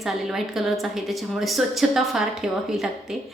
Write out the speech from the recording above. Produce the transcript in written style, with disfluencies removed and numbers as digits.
चालेल, व्हाईट कलरचा आहे, त्याच्यामुळे स्वच्छता फार ठेवावी लागते.